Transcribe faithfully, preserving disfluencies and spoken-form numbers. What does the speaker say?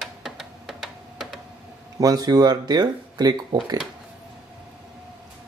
Once you are there, click OK.